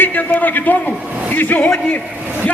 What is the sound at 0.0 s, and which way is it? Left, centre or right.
A man's voice, left.